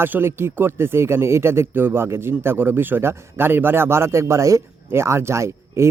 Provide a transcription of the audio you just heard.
আসলে কি করতেছে এখানে এটা দেখতে হবে আগে, চিন্তা করো বিষয়টা। গাড়ির ভাড়া বাড়াতে একবার আর যায় এই।